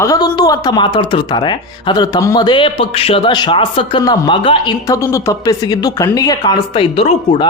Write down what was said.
ಮಗದೊಂದು ಅಂತ ಮಾತಾಡ್ತಿರ್ತಾರೆ. ಆದರೆ ತಮ್ಮದೇ ಪಕ್ಷದ ಶಾಸಕನ ಮಗ ಇಂಥದ್ದೊಂದು ತಪ್ಪೆಸಗಿದ್ದು ಕಣ್ಣಿಗೆ ಕಾಣಿಸ್ತಾ ಇದ್ದರೂ ಕೂಡ.